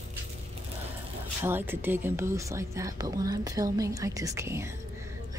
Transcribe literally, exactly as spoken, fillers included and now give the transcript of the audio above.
I like to dig in booths like that, but when I'm filming, I just can't.